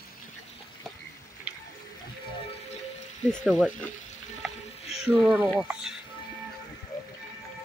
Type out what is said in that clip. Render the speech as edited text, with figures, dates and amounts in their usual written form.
This is the word. Churros.